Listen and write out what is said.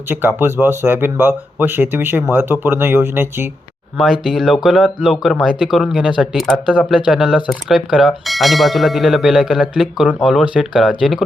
कापूस भाव, सोयाबीन भाव व शेतीविषयी महत्त्वपूर्ण योजनेची माहिती लवकरात लवकर माहिती करून घेण्यासाठी आत्ताच आपल्या चॅनलला सबस्क्राईब करा आणि बाजूला दिलेल्या बेल आयकॉनला क्लिक करून ऑलवर सेट करा, जेणेकरून.